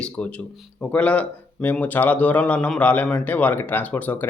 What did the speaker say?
తీసుకోవచ్చు. ఒకవేళ మేము చాలా దూరంలో ఉన్నాం, రాలేమంటే వాళ్ళకి ట్రాన్స్పోర్ట్ సౌకర్యం.